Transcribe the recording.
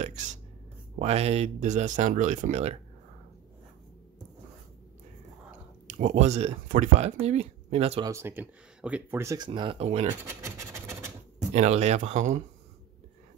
Why does that sound really familiar? What was it? 45 maybe? Maybe that's what I was thinking. Okay, 46, not a winner. And 11.